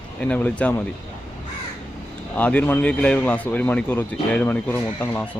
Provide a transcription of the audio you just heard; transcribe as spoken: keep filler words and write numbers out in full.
എന്നെ വിളിച്ചാൽ മതി. ആദ്യം ഒരു one week live class, ഒരു മണിക്കൂർ വെച്ച് ഏഴ് മണിക്കൂർ മൊത്തം ക്ലാസ്.